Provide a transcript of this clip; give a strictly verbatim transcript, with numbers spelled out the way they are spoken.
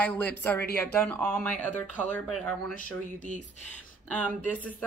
My lips already. I've done all my other color, but I want to show you these. Um, this is the